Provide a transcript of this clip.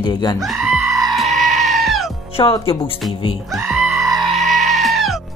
Jegan. Shoutout kay Bugs TV.